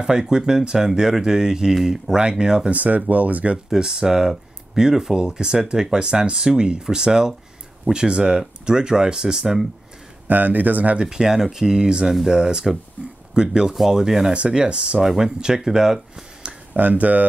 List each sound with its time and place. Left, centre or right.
0.0 s speech: centre
2.7 s speech: right
3.7 s speech: centre
10.2 s speech: right
11.0 s speech: centre
13.0 s speech: left
13.3 s speech: centre
16.7 s speech: right